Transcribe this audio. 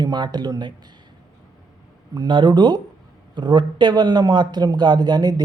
మాటలు ఉన్నాయి. నరుడు రొట్టె వలన మాత్రం కాదు కానీ.